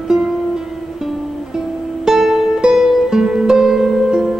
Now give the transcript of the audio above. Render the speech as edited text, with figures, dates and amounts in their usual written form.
(no speech)